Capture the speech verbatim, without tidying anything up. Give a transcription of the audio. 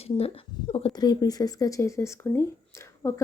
చిన్న ఒక త్రీ పీసెస్గా చేసేసుకుని ఒక.